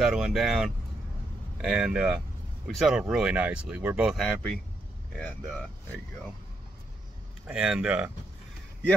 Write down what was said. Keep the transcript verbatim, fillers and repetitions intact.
Settling down, and uh, we settled really nicely. We're both happy, and uh, there you go. And uh, yeah.